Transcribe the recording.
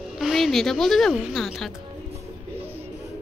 আমি নেতা বলতে যাবো না, থাক।